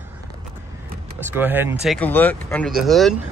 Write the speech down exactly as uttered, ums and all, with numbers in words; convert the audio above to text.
Let's go ahead and take a look under the hood.